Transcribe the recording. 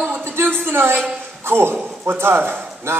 With the Deuce tonight. Cool. What time? 9.